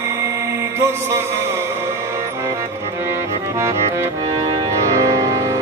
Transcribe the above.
Sana.